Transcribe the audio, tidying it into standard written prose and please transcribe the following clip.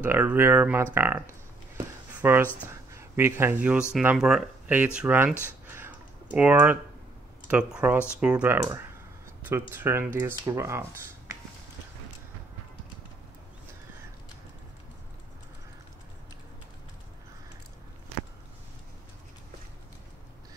The rear mudguard. First, we can use number 8 wrench or the cross screwdriver to turn this screw out.